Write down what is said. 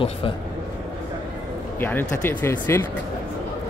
تحفة. يعني انت تقفل سلك.